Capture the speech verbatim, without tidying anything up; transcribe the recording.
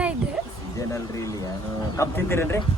Season ಅಲ್ರಿ ಇಲ್ಲಿ. ಏನು ಕಬ್ಬು ತಿಂತೀರೇನ್ರಿ?